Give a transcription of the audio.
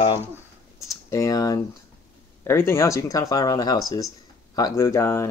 And everything else you can kind of find around the house is hot glue gun.